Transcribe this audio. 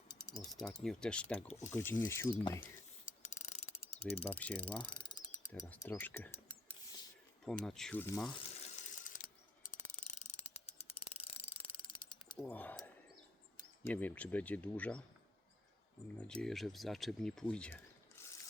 Ostatnio też tak o godzinie 7 ryba wzięła. Teraz troszkę ponad 7. O, nie wiem, czy będzie duża. Mam nadzieję, że w zaczep nie pójdzie.